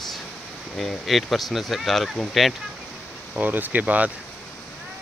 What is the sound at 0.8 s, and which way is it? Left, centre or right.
Speech, centre.